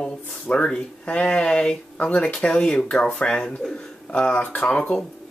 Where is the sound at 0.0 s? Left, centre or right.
Centre.